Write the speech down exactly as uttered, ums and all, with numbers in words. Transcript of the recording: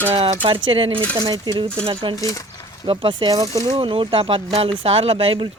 పరిచర్య నిమిత్తమై తిరుగుతున్నటువంటి గొప్ప సేవకులు. నూట పద్నాలుగు సార్లు బైబిల్.